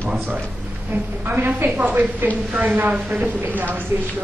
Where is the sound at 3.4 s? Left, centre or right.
Right.